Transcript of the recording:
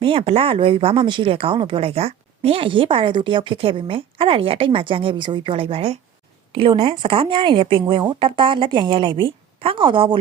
မင်းကဗလကလွဲပြီးဘာမှမရှိတဲ့ကောင်လို့ပြောလိုက်ကမင်းကအရေးပါတဲ့သူတယောက်ဖြစ်ခဲ့ပေမဲ့အဲ့ဒါတွေကအတိတ်မှာကြံခဲ့ပြီဆိုပြီးပြောလိုက်ပါတယ်။ဒီလိုနဲ့စကားများနေတဲ့ပင်ကွင်းကိုတပ်သားလက်ပြန်ရိုက်လိုက်ပြီးဖမ်းခေါ်သွားဖို့။